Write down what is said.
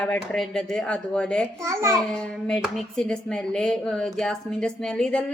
ലാവൻഡറിന്റെത്, അതുപോലെ മെഡിമിക്സിന്റെ സ്മെല്ല്, ജാസ്മിന്റെ സ്മെല്ല്, ഇതെല്ലാം.